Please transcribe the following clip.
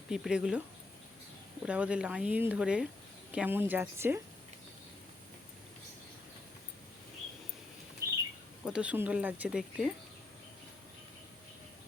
পিঁপড়েগুলো, ওরা ওদের লাইন ধরে কেমন যাচ্ছে, কত সুন্দর লাগছে দেখতে।